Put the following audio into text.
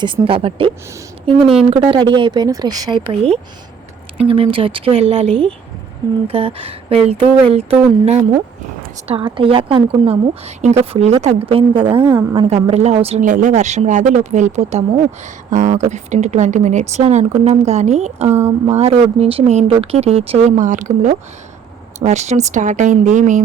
చేసింది కాబట్టి ఇంక నేను కూడా రెడీ అయిపోయాను, ఫ్రెష్ అయిపోయి ఇంకా మేము చర్చ్కి వెళ్ళాలి. ఇంకా వెళ్తూ వెళ్తూ ఉన్నాము. స్టార్ట్ అయ్యాక అనుకున్నాము ఇంకా ఫుల్గా తగ్గిపోయింది కదా, మనకు అంబ్రెల్లా అవసరం లేదు, వర్షం రాదు, లోపు వెళ్ళిపోతాము ఒక 15 to 20 మినిట్స్లో అని అనుకున్నాం. కానీ మా రోడ్ నుంచి మెయిన్ రోడ్కి రీచ్ అయ్యే మార్గంలో వర్షం స్టార్ట్ అయింది. మేము.